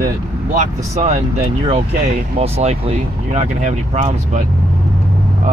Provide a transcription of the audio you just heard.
That block the sun, then you're okay, most likely. You're not going to have any problems, but